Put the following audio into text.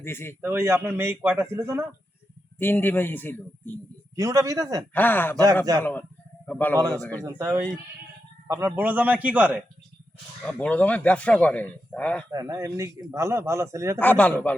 দিছি। তো ওই আপনার মেয়ে কয়টা ছিল তো না? তিনটি মেয়ে ছিল, তিনটি। তিনটা বিয়ে দিয়েছেন? হ্যাঁ। যাক, যাক। ভালো ভালো ভালো কাজ করছেন। তা ওই আপনার বড় জামাই কি করে? বড় জামাই ব্যবসা করে। হ্যাঁ। তাই না? এমনি ভালো ভালো ছেলে? হ্যাঁ, ভালো ভালো।